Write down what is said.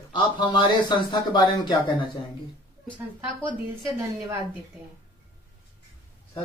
आप हमारे संस्था के बारे में क्या कहना चाहेंगे? संस्था को दिल से धन्यवाद देते हैं।